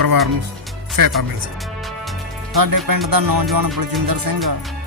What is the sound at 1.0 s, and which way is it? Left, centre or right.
Speech, right.